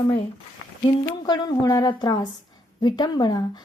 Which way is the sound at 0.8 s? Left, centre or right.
Left.